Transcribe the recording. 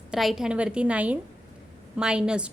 Right हँडवरती 9 minus.